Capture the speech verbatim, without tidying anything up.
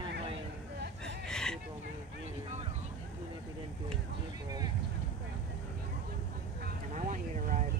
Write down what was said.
Going April, May, June, even if we didn't do it in April. And I want you to ride.